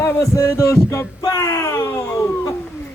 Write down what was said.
Serduszko, pał!